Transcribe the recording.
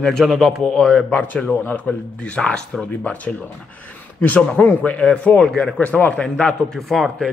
Nel giorno dopo Barcellona, quel disastro di Barcellona. Insomma, comunque Folger questa volta è andato più forte